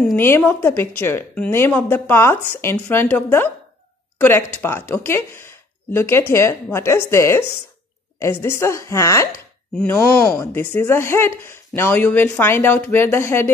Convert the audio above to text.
Name of the picture, name of the parts in front of the correct part. Okay, look at here. What is this? Is this a hand? No, this is a head. Now you will find out where the head